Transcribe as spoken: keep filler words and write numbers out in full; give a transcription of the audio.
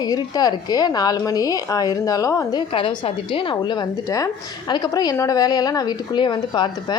இருட்டாக இருக்குது, நாலு மணி இருந்தாலும் வந்து கதவு சாத்திட்டு நான் உள்ளே வந்துட்டேன். அதுக்கப்புறம் என்னோடய வேலையெல்லாம் நான் வீட்டுக்குள்ளேயே வந்து பார்த்துப்பேன்.